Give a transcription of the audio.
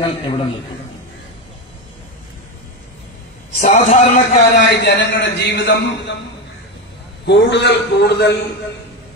എവിടെ നിൽക്കും? സാധാരണക്കാരായ ജനങ്ങളുടെ ജീവിതം കൂടുതൽ കൂടുതൽ.